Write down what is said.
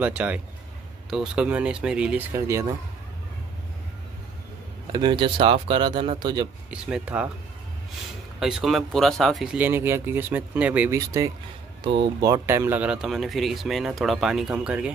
बचा है, तो उसको भी मैंने इसमें रिलीज़ कर दिया था। अभी मैं जब साफ़ कर रहा था ना, तो जब इसमें था, और इसको मैं पूरा साफ़ इसलिए नहीं किया क्योंकि इसमें इतने बेबीज़ थे तो बहुत टाइम लग रहा था। मैंने फिर इसमें ना थोड़ा पानी कम करके।